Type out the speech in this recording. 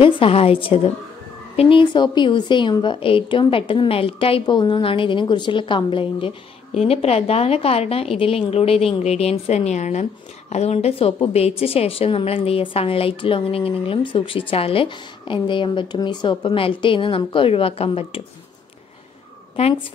സഹായിച്ചത്. പിന്നെ ഈ സോപ്പ് യൂസ് ചെയ്യുമ്പോൾ ഏറ്റവും പെട്ടെന്ന് മെൽറ്റായി പോകുന്നു എന്നാണ് ഇതിനെക്കുറിച്ചുള്ള കംപ്ലൈൻറ്റ്. ഇതിന്റെ പ്രധാന കാരണം ഇതിൽ ഇൻക്ലൂഡ് ചെയ്ത ഇൻഗ്രീഡിയൻസ് തന്നെയാണ്. അതുകൊണ്ട് സോപ്പ് ഉപയോഗിച്ച ശേഷം നമ്മൾ എന്ത് ചെയ്യുക, സൺലൈറ്റിലോ അങ്ങനെ എങ്ങനെയെങ്കിലും സൂക്ഷിച്ചാൽ എന്ത് ചെയ്യാൻ പറ്റും, ഈ സോപ്പ് മെൽറ്റ് ചെയ്യുന്നത് നമുക്ക് ഒഴിവാക്കാൻ പറ്റും. Thanks.